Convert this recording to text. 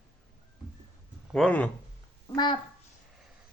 Var mı? Bab.